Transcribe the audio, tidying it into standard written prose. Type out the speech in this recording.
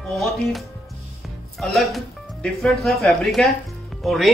बहुत ही अलग डिफरेंट सा फैब्रिक है और रेंज।